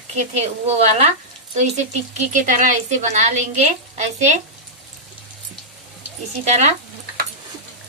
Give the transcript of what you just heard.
रखे थे वो वाला, तो इसे टिक्की के तरह ऐसे बना लेंगे, ऐसे इसी तरह।